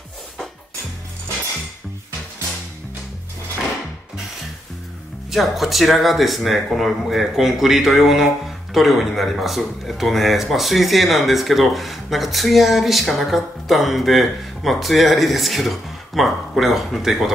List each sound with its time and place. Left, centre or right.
5.3 s speech: centre